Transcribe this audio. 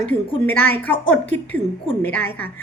ถึงคุณไม่ได้ เขาอดคิดถึงคุณไม่ได้ค่ะ